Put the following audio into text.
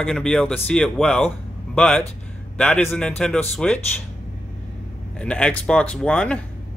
Not going to be able to see it well, but that is a Nintendo Switch, an Xbox One.